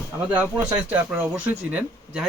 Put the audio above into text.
আমাদের আলপনা সাইজটা আপনারা অবশ্যই চিনেন।